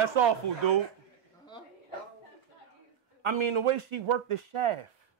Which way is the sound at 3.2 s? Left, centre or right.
Right.